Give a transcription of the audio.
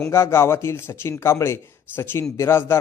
गावातील सचिन कांबळे, सचिन बिराजदार.